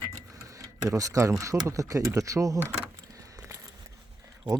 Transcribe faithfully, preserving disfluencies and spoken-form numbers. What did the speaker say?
І розкажемо, що тут таке і до чого.